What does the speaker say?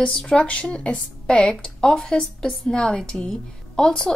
Destruction aspect of his personality also.